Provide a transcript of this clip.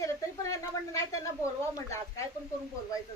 गेलं तरी पण ह्यांना म्हणलं नाही, त्यांना बोलवा म्हणलं, आज काय पण करून बोलवायचं.